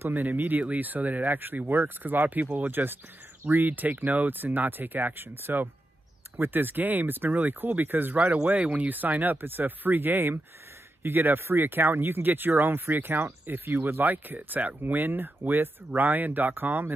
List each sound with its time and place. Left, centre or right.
0.0 s speech: right